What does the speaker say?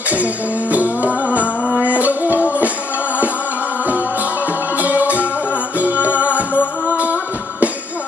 จะได้รู้ ไม่ว่างานวัด